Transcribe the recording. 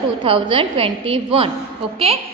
2021. Okay.